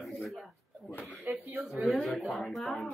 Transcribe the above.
Yeah. It feels really Wow.